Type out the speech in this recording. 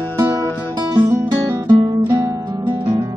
(no speech)